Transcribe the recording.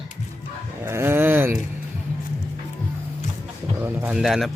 Ayan. So, nakahanda na.